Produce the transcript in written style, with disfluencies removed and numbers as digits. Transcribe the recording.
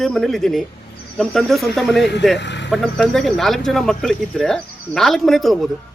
ಮನೇಲಿ ಇದ್ದೀನಿ. ನಮ್ಮ ತಂದೆ ಸ್ವಂತ ಮನೆ ಇದೆ. ಬಟ್ ನಮ್ಮ ತಂದೆಗೆ ನಾಲ್ಕು ಜನ ಮಕ್ಕಳು ಇದ್ದರೆ ನಾಲ್ಕು ಮನೆ ತೊಗೋಬೋದು.